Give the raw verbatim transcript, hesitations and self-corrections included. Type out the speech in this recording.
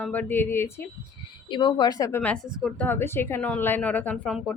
Number দিয়ে দিয়েছি। Imo হোয়াটসঅ্যাপে মেসেজ করতে হবে, সেখানে online order confirm করতে।